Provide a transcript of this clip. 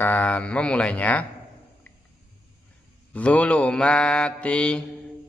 Akan memulainya. Zulumati.